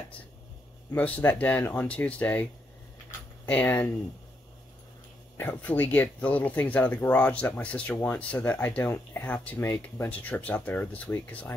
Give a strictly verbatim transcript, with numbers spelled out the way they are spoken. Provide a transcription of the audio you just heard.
Most of that done on Tuesday, and hopefully get the little things out of the garage that my sister wants so that I don't have to make a bunch of trips out there this week, because I'm